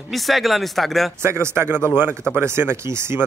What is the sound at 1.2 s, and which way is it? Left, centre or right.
Speech, right.